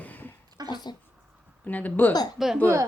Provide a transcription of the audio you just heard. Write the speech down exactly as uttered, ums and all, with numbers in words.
Bu nədir? B. B. B.